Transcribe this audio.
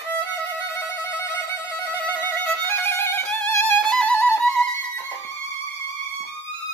(no speech)